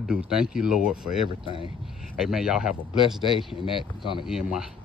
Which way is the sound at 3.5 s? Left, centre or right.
Centre.